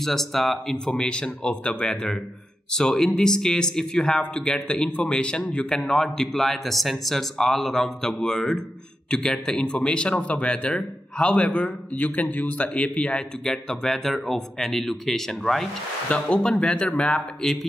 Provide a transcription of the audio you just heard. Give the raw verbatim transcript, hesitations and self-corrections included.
Us the information of the weather. So in this case, if you have to get the information, you cannot deploy the sensors all around the world to get the information of the weather. However, you can use the A P I to get the weather of any location, right? The OpenWeatherMap A P